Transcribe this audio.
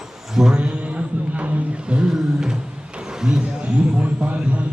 Brand Anthony in third. He's 2.5 behind.